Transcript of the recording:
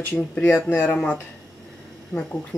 Очень приятный аромат на кухне.